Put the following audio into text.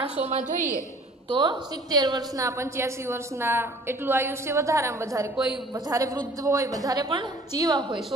માણસોમાં જોઈએ તો 70 વર્ષના, 85 વર્ષના એટલું આયુષ્ય વધારેમાં વધારે. કોઈ વધારે વૃદ્ધ હોય, વધારે પણ જીવા હોય.